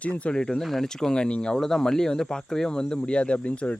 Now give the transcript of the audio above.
சொல்லிட்டு வந்து நினச்சிக்கோங்க. நீங்கள் அவ்வளோதான், மல்லியை வந்து பார்க்கவே வந்து முடியாது அப்படின்னு சொல்லிட்டு.